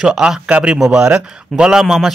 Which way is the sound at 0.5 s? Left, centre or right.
Right.